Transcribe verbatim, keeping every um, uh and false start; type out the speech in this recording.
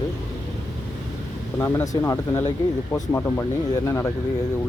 இப்போ நாம் என்ன செய்யணும்? அடுத்த நிலைக்கு இது போஸ்ட்மார்ட்டம் பண்ணி இது என்ன நடக்குது, எது.